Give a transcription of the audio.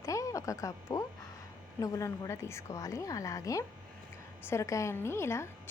ఒక కప్పు నువ్వులను కూడా తీసుకోవాలి. అలాగే సొరకాయల్ని ఇలా.